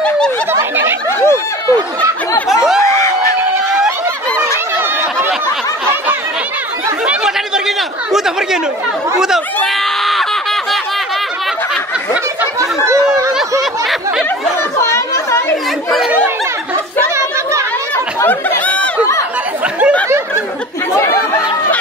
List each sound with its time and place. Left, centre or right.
0.5 s a sound: right
1.2 s a sound: left
2.5 s snicker: centre
7.1 s chatter: centre
12.5 s chatter: right
13.6 s snicker: centre
14.8 s chatter: left
18.2 s a sound: left
21.0 s chatter: left